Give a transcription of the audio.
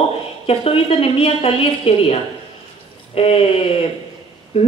Και αυτό ήταν μια καλή ευκαιρία.